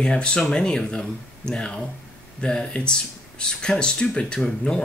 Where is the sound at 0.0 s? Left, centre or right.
Centre.